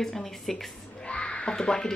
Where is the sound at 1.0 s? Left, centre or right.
Left.